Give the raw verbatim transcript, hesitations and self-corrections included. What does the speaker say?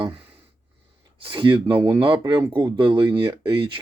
Східному напрямку в долині річки.